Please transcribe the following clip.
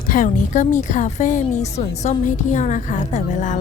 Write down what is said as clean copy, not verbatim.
แถวนี้ก็มีคาเฟ่ มีสวนส้มให้เที่ยวนะคะ แต่เวลา